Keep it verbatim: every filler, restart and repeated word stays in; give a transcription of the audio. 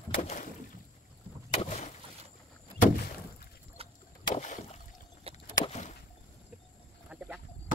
Anh chấp.